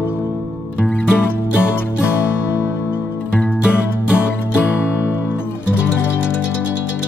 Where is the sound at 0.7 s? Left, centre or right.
Left.